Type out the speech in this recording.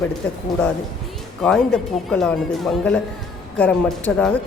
பயன்படுத்தக்கூடாது. காய்ந்த பூக்களானது மங்களகரமற்றதாக.